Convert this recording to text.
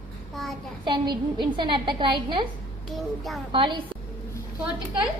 Father. Saint Vincent at the Greatness. Kingdom. Holy Portugal.